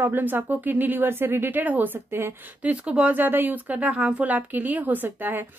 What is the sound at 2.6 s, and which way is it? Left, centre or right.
Speech, centre.